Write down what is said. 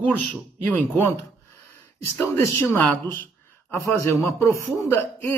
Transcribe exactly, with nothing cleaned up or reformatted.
Curso e o encontro estão destinados a fazer uma profunda